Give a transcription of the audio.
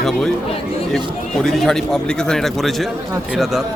বই এই পরিধি শাড়ি পাবলিকেশন এটা করেছে, এটা তার।